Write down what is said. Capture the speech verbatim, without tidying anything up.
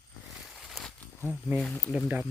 เอ้าแมงดำๆ